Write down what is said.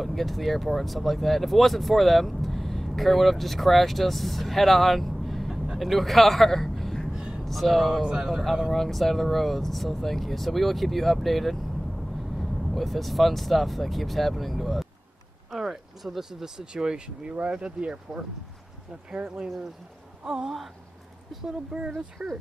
And get to the airport and stuff like that. And if it wasn't for them, Kurt would have just crashed us head on into a car. So on the wrong side of the road. So thank you. So we will keep you updated with this fun stuff that keeps happening to us. All right, so this is the situation. We arrived at the airport, and apparently there's, oh, this little bird is hurt.